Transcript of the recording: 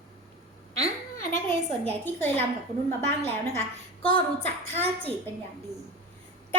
นักเรียนส่วนใหญ่ที่เคยรำกับคุณนุ่นมาบ้างแล้วนะคะ ก็รู้จักท่าจีบเป็นอย่างดี